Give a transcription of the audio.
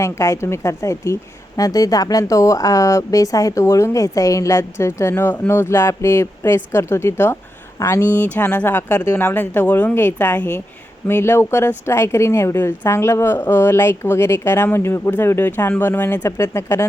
काय तुम्ही करताय ती. नंतर इथं आपल्याला तो बेस आहे तो वळून घ्यायचा एंडला, जिथं नोजला आपले प्रेस करतो तिथं, आणि छान असा आकार देऊन आपल्याला तिथं वळून घ्यायचा आहे. मी लवकरच ट्राय करीन ह्या व्हिडिओ. चांगलं लाईक वगैरे करा, म्हणजे मी पुढचा व्हिडिओ छान बनवण्याचा प्रयत्न करेन.